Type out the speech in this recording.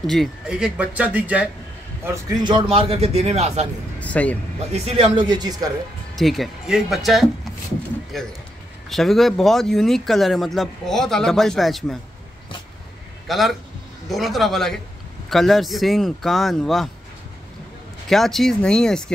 जी। एक एक बच्चा दिख जाए और स्क्रीनशॉट मार करके देने में आसानी है। सही है, बस इसीलिए हम लोग ये चीज़ कर रहे हैं। ठीक है। ये एक बच्चा है, ये देखो। शफीक भाई बहुत यूनिक कलर है, मतलब बहुत अलग डबल पैच में कलर दोनों तरफ अलग है। कलर, सिंग, कान, वाह क्या चीज़ नहीं है इसके।